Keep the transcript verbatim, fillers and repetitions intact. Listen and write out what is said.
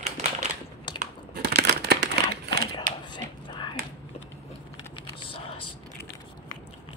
I, I love it. Sauce.